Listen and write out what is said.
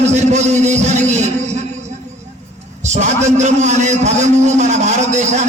సరిపోదు ఈ దేశానికి. స్వాతంత్రము అనే పదము మన భారతదేశానికి.